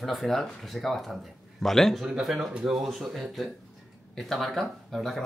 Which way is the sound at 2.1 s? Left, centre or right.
Centre.